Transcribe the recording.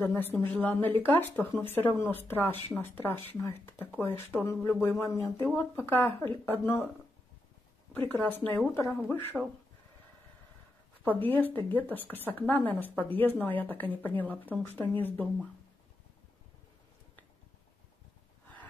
Она с ним жила на лекарствах, но все равно страшно, страшно это такое, что он в любой момент. И вот пока одно прекрасное утро вышел в подъезд, и где-то с окна, наверное, с подъездного, я так и не поняла, потому что не из дома.